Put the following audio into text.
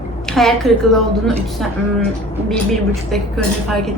Hayal kırıklığı olduğunu 1,5 dakika önce fark.